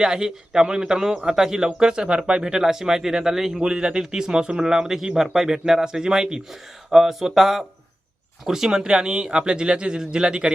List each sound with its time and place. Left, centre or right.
0.0 s a man's voice: centre
3.6 s a man's voice: right